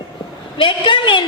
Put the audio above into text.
வெட்கம்.